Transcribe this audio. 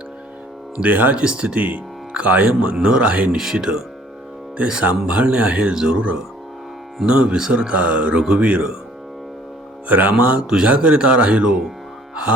देहाची स्थिती कायम न राहे निश्चित, ते सांभाळणे आहे जरूर, न विसरता रघुवीर. रामा तुझ्याकरिता राहिलो. हा.